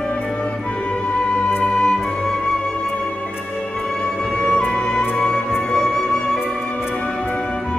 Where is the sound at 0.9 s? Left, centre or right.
Left.